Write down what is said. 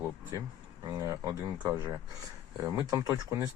Хлопці. Один каже: «Ми там точку не